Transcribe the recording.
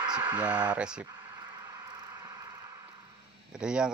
Sipnya resip. Jadi yang